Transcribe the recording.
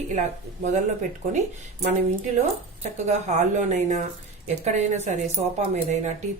ఇలా మొదల్లో పెట్టుకొని మనం ఇంటిలో చక్కగా హాల్లోనైనా ఎక్కడైనా సరే సోఫా మీదైనా టీ.